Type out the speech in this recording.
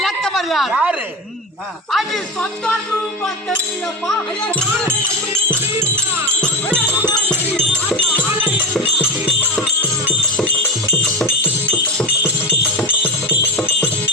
விளக்கமர் யார்? யாரு? அது சொந்த ரூபா தெரியுமா?